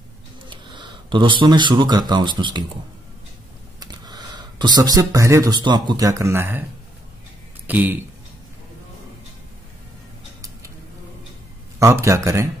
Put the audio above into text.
तो दोस्तों मैं शुरू करता हूं इस नुस्खे को। तो सबसे पहले दोस्तों आपको क्या करना है कि आप क्या करें।